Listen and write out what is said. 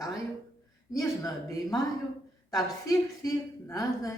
Ніжно обіймаю та всіх-всіх на.